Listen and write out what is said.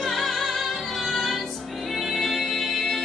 And speak.